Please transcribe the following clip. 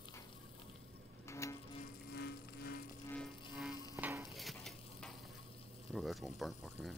Oh, that's one burnt looking.